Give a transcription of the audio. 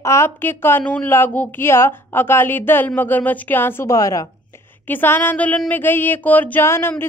आपके कानून लागू किया, अकाली दल मगरमच्छ के आंसू बहा रहा। किसान आंदोलन में गई एक और जान।